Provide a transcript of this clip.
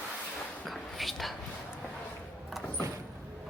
가봅시다.